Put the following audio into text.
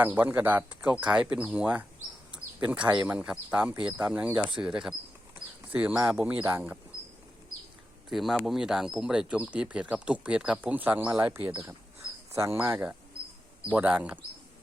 างบอนกระดาษก็ขายเป็นหัว เป็นไข่มันครับ ตามเพจตามหยังอย่าซื้อเลยครับ ซื้อมาบ่มีด่างครับ ซื้อมาบ่มีด่าง ผมไม่ได้โจมตีเพจครับทุกเพจครับ ผมสั่งมาหลายเพจนะครับ สั่งมากอะ บ่ด่างครับ